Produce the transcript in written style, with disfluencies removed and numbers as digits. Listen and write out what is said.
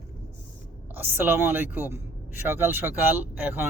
আসসালামু আলাইকুম। সকাল সকাল এখন।